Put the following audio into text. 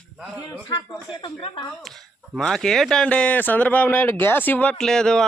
మాకేటండి, Chandrababu Naidu gas ఇవ్వట్లేదు.